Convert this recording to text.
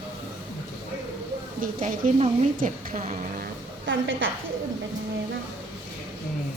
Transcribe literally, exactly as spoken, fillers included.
ดีใจที่น้องไม่เจ็บครับตอนไปตัดที่อื่นเป็นยังไงบ้าง อืม